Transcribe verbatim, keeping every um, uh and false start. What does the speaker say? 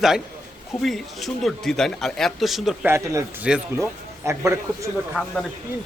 Design খুবই সুন্দর design, আর এত সুন্দর প্যাটার্নের ড্রেসগুলো একবারে খুব সুন্দর খানদানি প্রিন্ট।